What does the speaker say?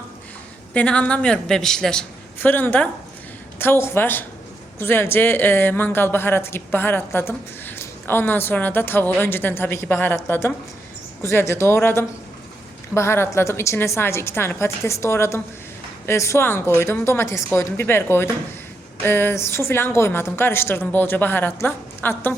Beni anlamıyor bebişler. Fırında tavuk var. Güzelce mangal baharatı gibi baharatladım. Ondan sonra da tavuğu önceden tabii ki baharatladım. Güzelce doğradım. Baharatladım. İçine sadece 2 tane patates doğradım. Soğan koydum, domates koydum, biber koydum. Su falan koymadım. Karıştırdım bolca baharatla. Attım.